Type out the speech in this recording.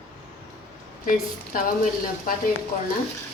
Friends, ತವಾ ಮೇಲೆ ಪಾತ್ರೆ ಇಟ್ಕೊಳ್ಳೋಣ.